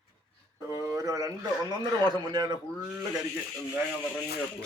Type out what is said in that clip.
ഒരു 1.5 മാസം മുന്നേ തന്നെ ഫുള്ള് കരിക്ക് തേങ്ങ നിറഞ്ഞു കിടക്കും.